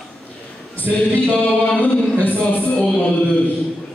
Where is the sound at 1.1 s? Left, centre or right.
Left.